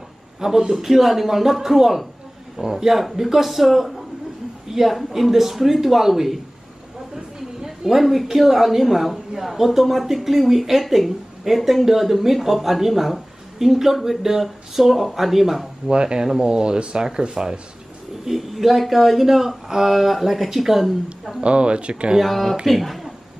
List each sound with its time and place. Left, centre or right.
0.4 s speech: centre
0.7 s speech: centre
2.6 s speech: right
2.9 s a woman's voice: centre
7.2 s a sound: centre
7.9 s speech: centre
13.7 s speech: centre
15.9 s speech: right
18.2 s a woman's voice: centre
21.4 s speech: right
22.2 s speech: centre